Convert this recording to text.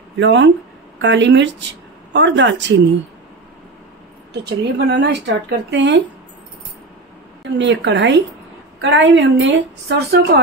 लौंग, काली मिर्च और दालचीनी। तो चलिए बनाना स्टार्ट करते हैं। हमने एक कढ़ाई में हमने सरसों का।